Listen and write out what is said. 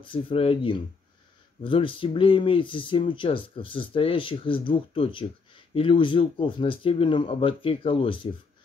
Цифрой 1. Вдоль стеблей имеется 7 участков, состоящих из двух точек или узелков на стебельном ободке колосьев.